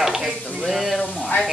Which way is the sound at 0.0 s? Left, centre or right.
Centre.